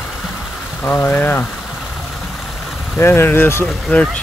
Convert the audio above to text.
Oh yeah. And it is, they're